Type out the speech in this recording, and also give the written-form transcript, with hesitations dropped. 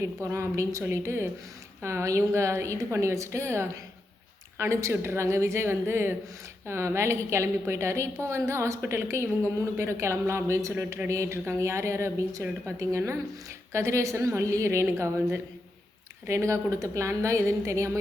கூட்டிகிட்டு போகிறோம் அப்படின்னு சொல்லிட்டு இவங்க இது பண்ணி வச்சுட்டு அனுப்பிச்சி விட்டுறாங்க. விஜய் வந்து வேலைக்கு கிளம்பி போயிட்டார். இப்போ வந்து ஹாஸ்பிட்டலுக்கு இவங்க 3 பேரும் கிளம்பலாம் அப்படின்னு சொல்லிட்டு ரெடி ஆகிட்டு இருக்காங்க. யார் யார் அப்படின்னு சொல்லிட்டு பார்த்தீங்கன்னா கதிரேசன், மல்லி, ரேணுகா. வந்து ரேணுகா கொடுத்த பிளான் தான் எதுன்னு தெரியாமல்.